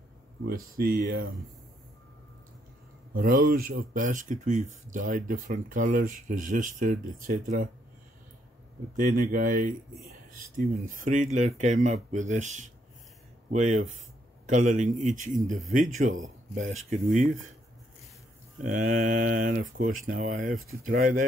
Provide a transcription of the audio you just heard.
With the rows of basket weave dyed different colors, resisted, etc. But then a guy, Stephen Friedler, came up with this way of coloring each individual basket weave. And of course now I have to try that.